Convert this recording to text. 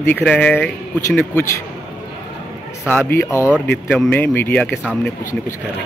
दिख रहे हैं कुछ न कुछ साबी और नित्यम में मीडिया के सामने कुछ न कुछ कर रही।